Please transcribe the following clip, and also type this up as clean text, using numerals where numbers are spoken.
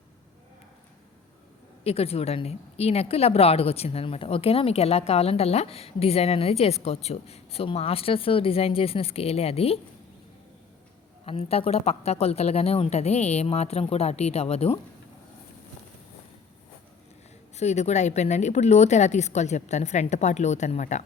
ఇక్కడ చూడండి, ఈ నెక్ ఇలా బ్రాడ్గా వచ్చింది అనమాట. ఓకేనా? మీకు ఎలా కావాలంటే అలా డిజైన్ అనేది చేసుకోవచ్చు. So masters design చేసిన స్కేలే అది. అంతా కూడా పక్కా కొలతలుగానే ఉంటుంది, ఏమాత్రం కూడా అటు ఇటు అవ్వదు. సో ఇది కూడా అయిపోయిందండి. ఇప్పుడు లోతు ఎలా తీసుకోవాలో చెప్తాను. ఫ్రంట్ పార్ట్ లోతు అనమాట.